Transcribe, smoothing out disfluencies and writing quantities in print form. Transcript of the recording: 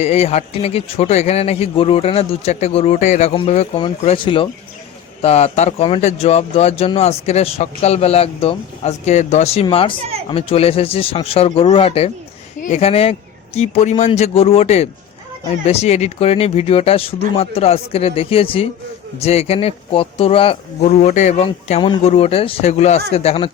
এই হাটটি নাকি ছোট, এখানে নাকি গরু ওঠে না, দু চারটে গরু ওঠে, এরকমভাবে কমেন্ট করেছিল। তা তার কমেন্টের জবাব দেওয়ার জন্য আজকের সকালবেলা একদম আজকে 10ই মার্চ আমি চলে এসেছি সাংসর গরুর হাটে। এখানে কি পরিমাণ যে গরু ওঠে আমি বেশি এডিট করিনি ভিডিওটা, শুধুমাত্র আজকের দেখিয়েছি যে এখানে কতটা গরু ওঠে এবং কেমন গরু ওঠে সেগুলো আজকে দেখানোর।